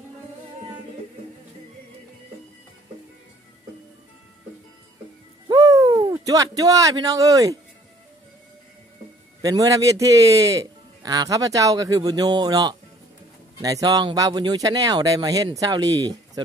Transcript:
ຈວດຈວດ ພີ່ນ້ອງເອີຍ ເປັນມື້ທຳອິດທີ່ຂ້າພະເຈົ້າກໍຄືບຸນຍູເນາະ ໃນຊ່ອງບ່າວບຸນຍູ Channel ໄດ້ມາເຫັນສາວລີຊົ